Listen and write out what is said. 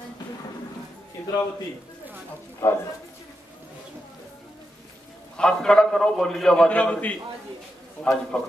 इंद्रावती। हाँ जी, हाथ खड़ा करो, बोली जाओ। इंद्रावती। हाँ जी, पकड़ो।